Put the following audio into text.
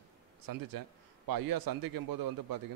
சந்தித்தேன். இப்போ ஐயா சந்திக்கும் போது வந்து பார்த்திங்கன்னா.